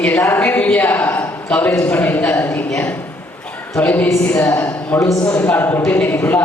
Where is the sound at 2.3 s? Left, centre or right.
Left.